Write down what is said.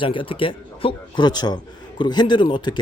않게 어떻게? 훅. 그렇죠. 그리고 핸들은 어떻게?